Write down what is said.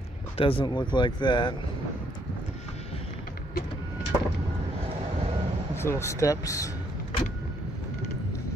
Doesn't look like that. These little steps.